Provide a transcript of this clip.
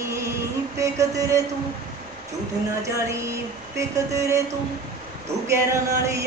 بے قدرے توں، جھوٹ نہ جالی بے قدرے توں، توں غیراں نال۔